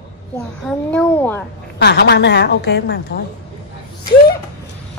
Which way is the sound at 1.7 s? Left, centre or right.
Left.